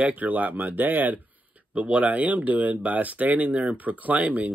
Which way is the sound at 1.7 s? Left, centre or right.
Right.